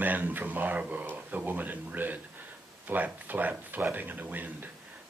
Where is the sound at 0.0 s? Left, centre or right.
Right.